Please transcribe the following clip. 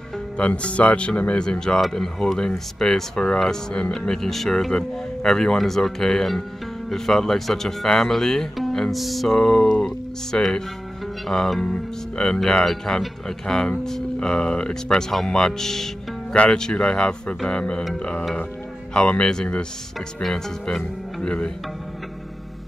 Done such an amazing job in holding space for us and making sure that everyone is okay, and it felt like such a family and so safe. And yeah, I can't express how much gratitude I have for them and how amazing this experience has been, really.